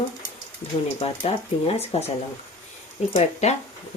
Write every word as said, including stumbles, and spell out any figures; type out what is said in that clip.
ধনে পাতা, পেঁয়াজ, কাঁচা লঙ্কা, এই কয়েকটা।